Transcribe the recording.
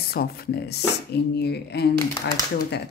Softness in you, and I feel that.